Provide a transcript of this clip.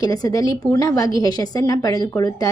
ಕೆಲಸದಲ್ಲಿ ಪೂರ್ಣವಾಗಿ ಯಶಸ್ಸನ್ನು ಪಡೆದುಕೊಳ್ಳುತ್ತಾರೆ.